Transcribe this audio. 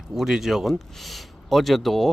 우리 지역은 어제도